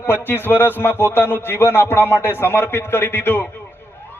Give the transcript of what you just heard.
25 વર્ષમાં પોતાનું જીવન આપણા માટે સમર્પિત કરી દીધું.